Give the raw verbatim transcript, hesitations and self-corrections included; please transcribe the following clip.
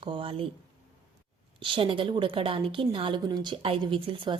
కోవాలి. శనగలు ఉడకడానికి నాలుగు నుంచి ఐదు విజిల్స్.